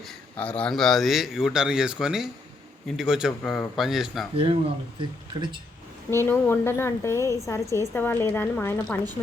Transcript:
ఆ రాంగ్ అది యూటర్న్ చేసుకొని ఇంటికి వచ్చే పని చేసిన. ఏం కావాలి ఇక్కడ. నేను వండను అంటే ఈసారి చేస్తావా లేదా అని మా ఆయన పనిష్మెంట్.